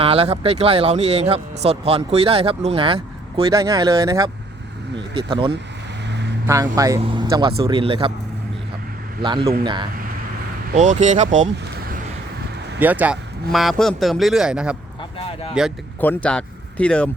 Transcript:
มาแล้วครับใกล้ๆเรานี่เองครับ สดผ่อนคุยได้ครับลุงหงาคุยได้ง่ายเลยนะครับ นี่ติดถนน ทางไปจังหวัดสุรินทร์เลยครับนี่ครับร้านลุงหงา โอเคครับผม เดี๋ยวจะมาเพิ่มเติมเรื่อยๆนะครับ ครับได้ได้ เดี๋ยวขนจากที่เดิม